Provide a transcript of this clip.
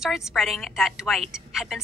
Started spreading that Dwight had been